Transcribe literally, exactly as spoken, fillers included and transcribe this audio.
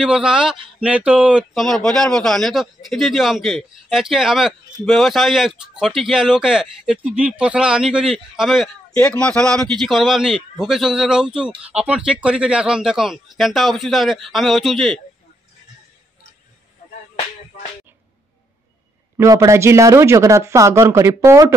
ବସା ନାଇଁ ତ ତମର ବଜାର ବସା, ନାଇଁ ତ ଖେଦି ଦିଅ ଆମକେ। ଆଜକେ ଆମେ ବ୍ୟବସାୟୀ ଖଟିଖିଆ ଲୋକ, ଏତ୍କି ଦୁଇ ପସରା ଆନିକରି ଆମେ ଏକ ମାସ ହେଲା ଆମେ କିଛି କରବାର୍ ନି, ଭୋକେ ଶୋଷେ ରହୁଛୁ। ଆପଣ ଚେକ୍ କରି କରି ଆସନ୍, ଦେଖନ୍ କେନ୍ତା ଅସୁବିଧାରେ ଆମେ ଅଛୁ ଯେ। ନୂଆପଡ଼ା ଜିଲ୍ଲାରୁ ଜଗନ୍ନାଥ ସାଗରଙ୍କ ରିପୋର୍ଟ।